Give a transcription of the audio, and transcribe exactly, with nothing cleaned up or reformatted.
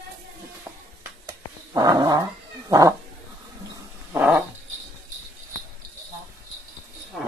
(no speech)